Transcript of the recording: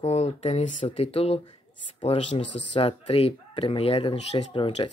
Kolu tenisa o titulu poražena su sa 3 prema 1, 6 prema 4.